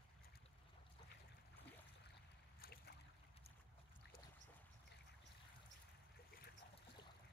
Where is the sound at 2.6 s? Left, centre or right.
Left.